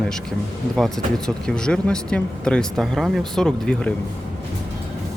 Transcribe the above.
Знижки 20% жирності, 300 грамів, 42 гривні.